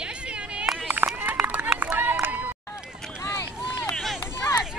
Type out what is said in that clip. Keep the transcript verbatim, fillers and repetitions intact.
Yes, Shannon.